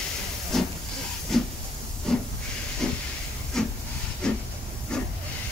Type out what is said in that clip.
(no speech)